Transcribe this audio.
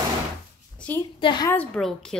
See, the Hasbro